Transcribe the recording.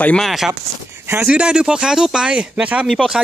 ไซมาครับ หาซื้อได้ด้วยพ่อค้าทั่วไปนะครับ มีพ่อค้า